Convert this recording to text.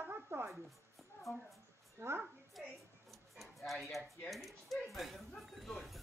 Lavatório. Não. Hã? Aqui tem. Aí aqui a gente tem, mas não precisa ter dois.